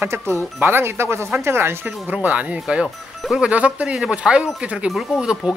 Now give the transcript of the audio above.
산책도 마당에 있다고 해서 산책을 안 시켜주고 그런 건 아니니까요. 그리고 녀석들이 이제 뭐 자유롭게 저렇게 물고기도 보게.